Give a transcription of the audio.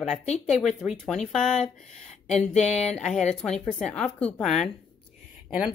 But I think they were $3.25. And then I had a 20% off coupon. And I'm